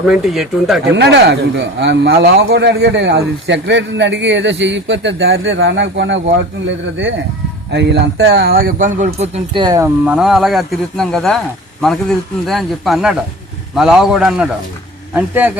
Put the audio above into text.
Government ఎటు ఉంటే అటే. అన్నాడు. ఇప్పుడు మా లావ కూడా అడిగాడు, అది సెక్రటరీని అడిగి ఏదో చెయ్యకపోతే దారి రానాక పోనాక పోవటం లేదు అది, వీళ్ళంతా అలాగే ఇబ్బంది పడిపోతుంటే మనం అలాగే తిరుగుతున్నాం కదా, మనకు తిరుగుతుంది అని చెప్పి అన్నాడు. మా లావ కూడా అన్నాడు. అంటే.